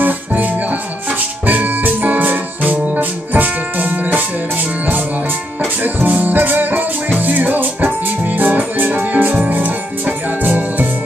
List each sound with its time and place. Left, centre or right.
0.0 s music: right
5.8 s music: right